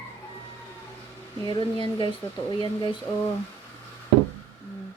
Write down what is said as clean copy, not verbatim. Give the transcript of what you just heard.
Meron yan, guys. Totoo yan, guys. Oh.